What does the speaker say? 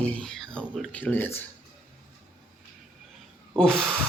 अवघड खेळ याचा. उफ.